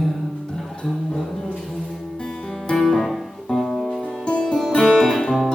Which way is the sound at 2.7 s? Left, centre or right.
Centre.